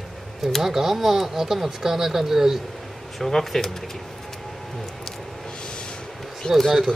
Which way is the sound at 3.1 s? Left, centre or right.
Centre.